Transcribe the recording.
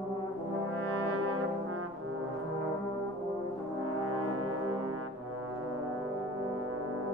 (no speech)